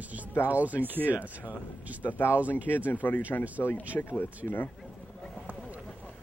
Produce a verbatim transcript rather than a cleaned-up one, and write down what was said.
Just a thousand kids. Set, huh? Just a thousand kids in front of you trying to sell you chiclets, you know?